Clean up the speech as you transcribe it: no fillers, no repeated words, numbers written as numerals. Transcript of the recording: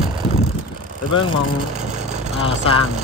ไปเบิ่งหมอง สร้าง